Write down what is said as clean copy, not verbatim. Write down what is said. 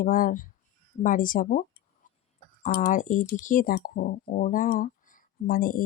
এবার বাড়ি যাব। আর এইদিকে দেখো ওরা মানে।